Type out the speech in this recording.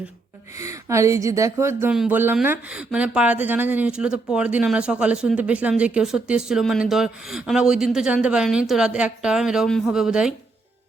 আর এই যে দেখো, বললাম না, মানে পাড়াতে জানাজানি হয়েছিলো, তো পরদিন আমরা সকালে শুনতে পেয়েছিলাম যে কেউ সত্যি এসেছিলো। মানে আমরা ওই দিন তো জানতে পারিনি, তো রাত 1টা এরকম হবে বোধহয়।